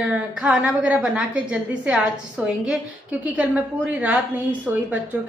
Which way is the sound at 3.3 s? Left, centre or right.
Centre.